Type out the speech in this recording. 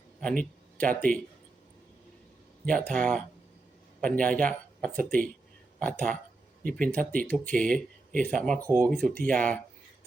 aniccāti yadā paññāya passati, atha nibbindati dukkhe, esa maggo visuddhiyā.